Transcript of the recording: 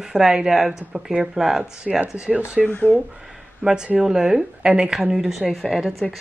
Bevrijden uit de parkeerplaats. Ja, het is heel simpel, maar het is heel leuk. En ik ga nu dus even editen. Ik